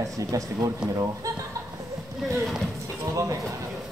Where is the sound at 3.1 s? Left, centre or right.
Right.